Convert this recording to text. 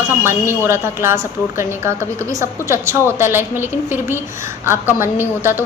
सा मन नहीं हो रहा था क्लास अपलोड करने का। कभी कभी सब कुछ अच्छा होता है लाइफ में, लेकिन फिर भी आपका मन नहीं होता। तो।